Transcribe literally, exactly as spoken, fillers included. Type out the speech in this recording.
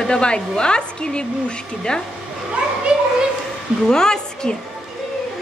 Давай глазки лягушки, да? Глазки.